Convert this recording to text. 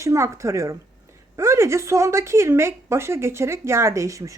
Aktarıyorum. Böylece sondaki ilmek başa geçerek yer değişmiş.